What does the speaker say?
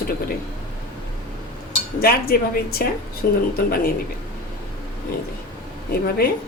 ছোটো করে, যার যেভাবে ইচ্ছা সুন্দর মতন বানিয়ে নেবে। এই যে এইভাবে।